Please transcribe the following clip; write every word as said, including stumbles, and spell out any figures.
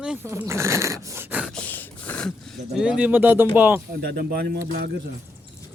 Eh. Hindi madadamba. Ah, dadambahan yung mga vloggers ah.